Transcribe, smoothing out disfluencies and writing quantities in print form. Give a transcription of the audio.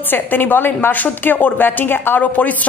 তিনি বলেন, মাসুদকে ওর ব্যাটিংয়ে আরও পরিশ্রম।